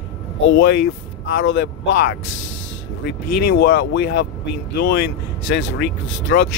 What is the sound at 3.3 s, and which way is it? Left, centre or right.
Speech, left.